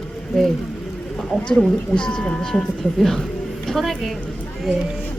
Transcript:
네, 막 억지로 오시진 않으셔도 되고요. 편하게 네.